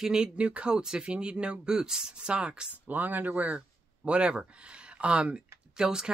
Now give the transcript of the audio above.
You need new coats, if you need new boots, socks, long underwear, whatever. Those kind